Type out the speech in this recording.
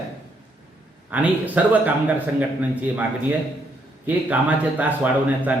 आणि सर्व कामगार संघटनांची मागणी आहे की कामाचे तास वाढवण्याचा.